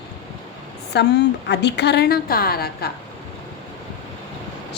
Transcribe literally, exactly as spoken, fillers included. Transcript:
ಸಂ ಅಧಿಕರಣಕಾರಕ.